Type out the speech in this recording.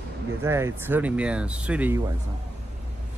也在车里面睡了一晚上。